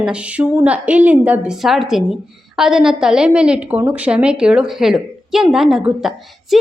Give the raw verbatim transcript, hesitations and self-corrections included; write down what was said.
ನನ್ನ ಶೂನ ಇಲ್ಲಿಂದ ಬಿಸಾಡ್ತೀನಿ, ಅದನ್ನು ತಲೆ ಮೇಲಿಟ್ಕೊಂಡು ಕ್ಷಮೆ ಕೇಳೋಕೆ ಹೇಳು ಎಂದ ನಗುತ್ತಾ.